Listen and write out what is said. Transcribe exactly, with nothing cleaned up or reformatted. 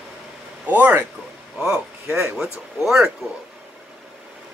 Oracle. Okay, what's Oracle?